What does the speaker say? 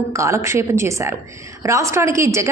కాలక్షేపం చేశారు. రాష్ట్రానికి జగన్.